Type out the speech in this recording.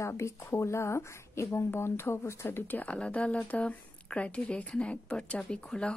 চাবি খোলা এবং বন্ধ অবস্থা দুটি আলাদা আলাদা ক্রাইটেরিয়া। এখানে একবার চাবি খোলা।